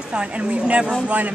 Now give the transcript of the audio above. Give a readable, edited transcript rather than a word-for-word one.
And we've never run a